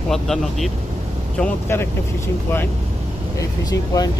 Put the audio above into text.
পদ্মা নদীর চমৎকার একটা ফিশিং পয়েন্ট। এই ফিশিং পয়েন্টে।